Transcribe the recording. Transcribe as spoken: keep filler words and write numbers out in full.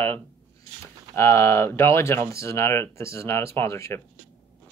Uh, Dollar General. This is not a this is not a sponsorship.